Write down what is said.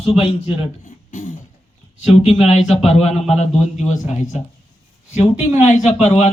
सासूबाईंची रट. शेवटी मिळायचा परवाना, मला 2 दिवस राहायचा. शेवटी मिळायचा परवाना.